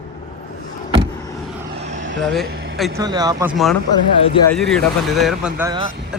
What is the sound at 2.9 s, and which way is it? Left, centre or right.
Speech, centre.